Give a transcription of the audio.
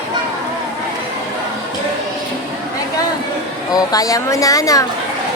Oh, kaya mo na, ano?